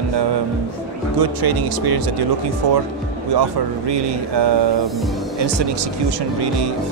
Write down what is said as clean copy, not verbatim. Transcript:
And good trading experience that you're looking for. We offer really instant execution, really.